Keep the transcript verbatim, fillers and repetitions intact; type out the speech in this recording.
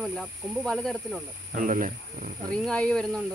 കൊമ്പ് പലതരത്തിലുണ്ട്. ഉണ്ടല്ലേ? റിംഗ് ആയി വരുന്നുണ്ട്.